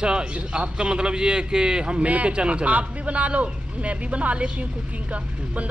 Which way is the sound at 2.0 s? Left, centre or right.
Right.